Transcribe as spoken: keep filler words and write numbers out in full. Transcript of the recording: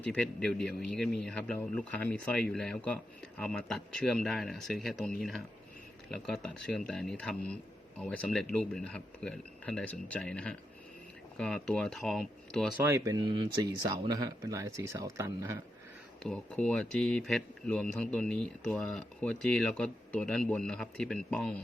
จี้เพชรเดี่ยวๆอย่างนี้ก็มีนะครับแล้วลูกค้ามีสร้อยอยู่แล้วก็เอามาตัดเชื่อมได้นะซื้อแค่ตรงนี้นะฮะ แล้วก็ตัดเชื่อมแต่อันนี้ทำเอาไว้สำเร็จรูปเลยนะครับเผื่อท่านใดสนใจนะฮะ ก็ตัวทองตัวสร้อยเป็นสี่เสานะฮะเป็นลายสี่เสาตันนะฮะ ตัวขั้วจี้เพชรรวมทั้งตัวนี้ตัวขั้วจี้แล้วก็ตัวด้านบนนะครับที่เป็นป้อง